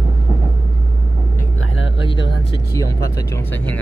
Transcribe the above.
来了21634基隆发车中山线。